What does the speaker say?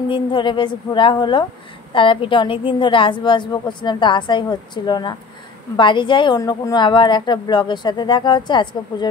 দিন ধরে বেশ ঘোরা হলো তারাপীঠে। অনেক দিন ধরে আসবো আসবো করছিলাম, তো আসাই হচ্ছিল না। বাড়ি যাই, অন্য কোনো আবার একটা ব্লগের সাথে দেখা হচ্ছে। আজকে পুজোর।